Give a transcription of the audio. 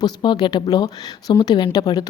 పుష్ప గెటప్లో సుమతి వెంట పడుతూ.